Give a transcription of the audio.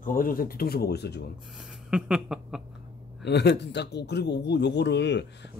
그거 가지고 뒤통수 보고 있어 지금. 딱 그리고 요거를.